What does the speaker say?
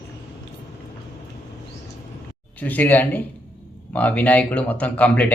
చూసిరుగా అండి, మా వినాయకుడు మొత్తం కంప్లీట్.